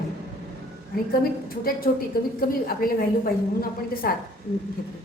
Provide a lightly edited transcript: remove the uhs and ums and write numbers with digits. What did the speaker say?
आणि कमी, छोट्यात छोटी, कमीत कमी आपल्याला व्हॅल्यू पाहिजे म्हणून आपण ते 7 घेतले.